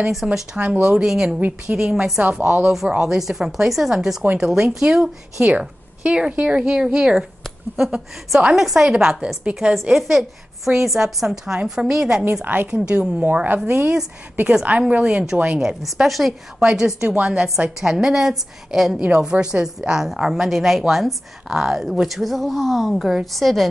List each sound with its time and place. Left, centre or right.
0.0 s a woman's voice: centre
0.6 s speech: centre
1.0 s a woman's voice: centre
1.4 s speech: centre
1.9 s a woman's voice: centre
9.8 s a woman's voice: centre
13.2 s speech: right
15.6 s a woman's voice: centre
18.9 s a woman's voice: centre